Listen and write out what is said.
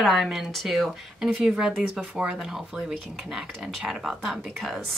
I'm into, and if you've read these before, then hopefully we can connect and chat about them because